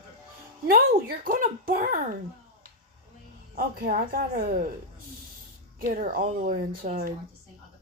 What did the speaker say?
No, you're gonna burn! Okay, I gotta get her all the way inside.